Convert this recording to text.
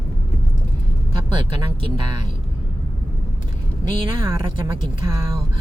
ถ้าเปิดก็นั่งกินได้ นี่นะคะ เราจะมากินข้าว